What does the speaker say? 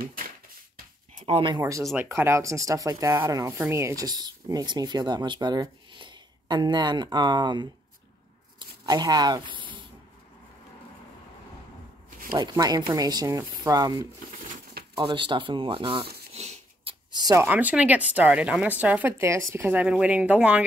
All my horses, like cutouts and stuff like that. I don't know. For me, it just makes me feel that much better. And then I have like my information from other stuff and whatnot. So I'm just going to get started. I'm going to start off with this because I've been waiting the longest.